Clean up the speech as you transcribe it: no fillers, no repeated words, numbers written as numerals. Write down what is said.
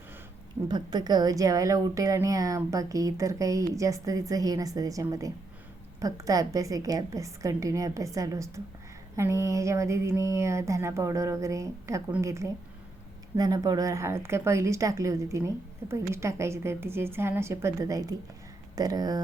फक्त जेवायला उठेल आणि बाकी इतर काही जास्त तिचं हे नसतं त्याच्यामध्ये. फक्त अभ्यास एक अभ्यास, कंटिन्यू अभ्यास चालू असतो. आणि ह्याच्यामध्ये तिने धना पावडर वगैरे टाकून घेतले. धना पावडर, हळद काय पहिलीच टाकली होती तिने, तर पहिलीच टाकायची, तर तिची छान अशी पद्धत आहे ती. तर.